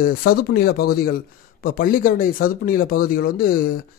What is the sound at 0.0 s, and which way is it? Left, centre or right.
Speech, left.